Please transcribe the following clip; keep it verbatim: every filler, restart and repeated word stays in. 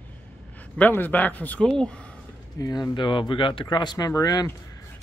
Bentley's back from school, and uh, we got the cross member in.